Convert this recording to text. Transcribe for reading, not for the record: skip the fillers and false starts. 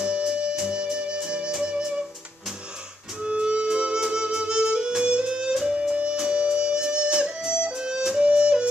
(no speech)